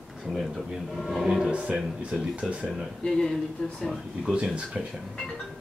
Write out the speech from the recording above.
Something I drop in, normally the sand is a little sand, right? Yeah, little sand. It goes in and scratch, right?